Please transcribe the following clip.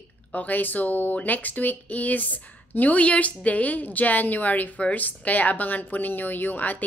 Okay, so next week is New Year's Day, January 1st. Kaya abangan po ninyo yung ating